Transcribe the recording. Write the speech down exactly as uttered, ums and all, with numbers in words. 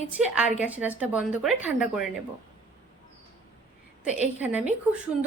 আর গ্যাসের আঁচটা বন্ধ করে ঠান্ডা করে নেব। তো এইখানে আমি খুব সুন্দর।